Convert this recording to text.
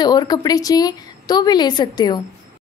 और कपड़े चाहिए तो भी ले सकते हो।